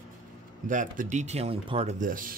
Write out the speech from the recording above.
that the detailing part of this